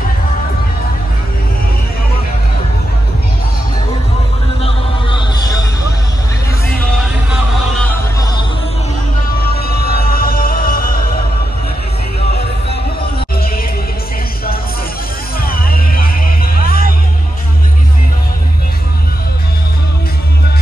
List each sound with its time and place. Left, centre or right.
9.3 s music: left
13.0 s heart murmur: left
15.4 s music: left